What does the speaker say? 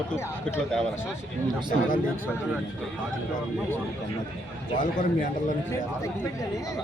లో తేవాలి. చాలా లీక్స్ అవుతున్నాయి. వాళ్ళు కూడా మీ అండర్లోనే చేయాలి.